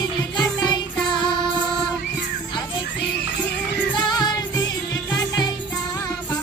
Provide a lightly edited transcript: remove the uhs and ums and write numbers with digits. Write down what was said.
কাটাইতাম, আগে কি সুন্দর দিন কাটাইতাম।